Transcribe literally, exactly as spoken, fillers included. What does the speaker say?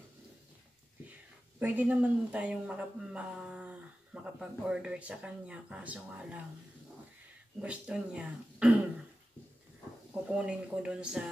Pwede naman tayong maka, ma, makapag-order sa kanya, kaso nga lang gusto niya kukunin ko dun sa